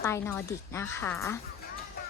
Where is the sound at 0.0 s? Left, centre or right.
Centre.